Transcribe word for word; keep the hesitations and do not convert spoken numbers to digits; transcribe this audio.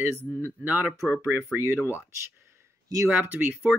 Is n- not appropriate for you to watch. You have to be fourteen.